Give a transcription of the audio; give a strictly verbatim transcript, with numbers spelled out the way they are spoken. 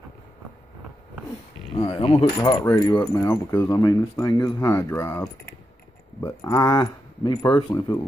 All right, I'm gonna hook the hot radio up now because, I mean, this thing is high drive. But I, me personally, if it was